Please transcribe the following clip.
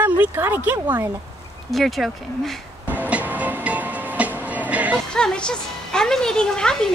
We gotta get one. You're joking. Oh, Clem, it's just emanating of happiness.